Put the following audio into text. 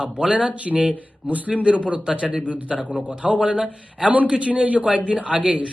বলে না, চীনে মুসলিমদের উপর অত্যাচারের বিরুদ্ধে তারা কোনো কথাও বলে না। এমনকি চীনে এই যে কয়েকদিন আগে